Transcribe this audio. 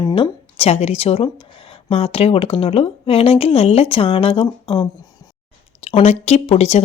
മണ്ണും ചകിരിച്ചോറും മാത്രമേ കൊടുക്കുന്നുള്ളൂ. വേണമെങ്കിൽ നല്ല ചാണകം ഉണക്കി പൊടിച്ചത്.